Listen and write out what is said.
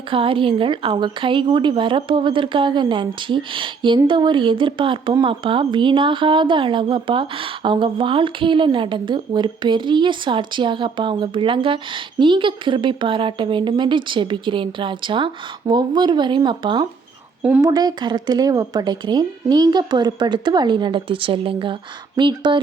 காரியங்கள் அவங்க கைகூடி வரப்போவதற்காக நன்றி. எந்த ஒரு எதிர்பார்ப்பும் அப்பா வீணாகாத அளவு அப்பா அவங்க வாழ்க்கையில் நடந்து ஒரு பெரிய சாட்சியாக அப்பா அவங்க விளங்க நீங்கள் கிருபை பாராட்ட வேண்டும் என்று ஜெபிக்கிறேன் ராஜா. ஒவ்வொருவரையும் அப்பா உம்முடைய கரத்திலே ஒப்படைக்கிறேன். நீங்கள் பொறுப்படுத்தி வழி நடத்தி செல்லுங்க. மீட்பர்.